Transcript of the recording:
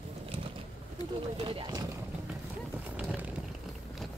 就会俩。